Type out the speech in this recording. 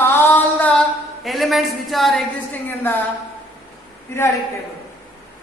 All the elements which are existing in the periodic table.